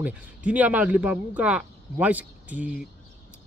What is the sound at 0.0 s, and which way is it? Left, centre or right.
Speech, centre.